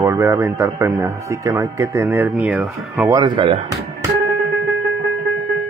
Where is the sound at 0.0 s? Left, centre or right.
Centre.